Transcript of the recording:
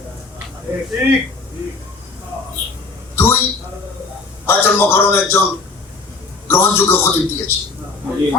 দুই, বায়তুল মোকাররম একজন গ্রহণযোগ্য খতিব দিয়েছে।